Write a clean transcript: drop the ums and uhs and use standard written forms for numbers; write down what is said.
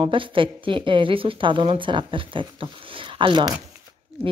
Perfetti, il risultato non sarà perfetto. Allora, vi